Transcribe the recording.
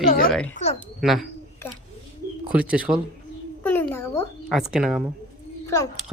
এই জায়গায়। না, খুলিচ্ছিস, খোল। কোনদিন লাগাবো? আজকে নাগামো। খুলং।